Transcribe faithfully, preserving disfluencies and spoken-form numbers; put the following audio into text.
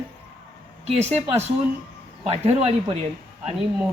केसेपासून पाठरवाडीपर्यंत आणि.